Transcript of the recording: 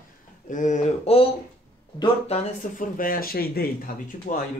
O 4 tane sıfır veya şey değil tabii ki, bu ayrı.